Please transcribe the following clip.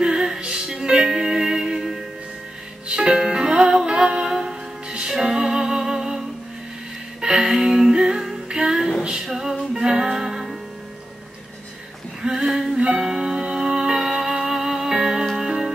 那是你牵过我的手，还能感受那温柔。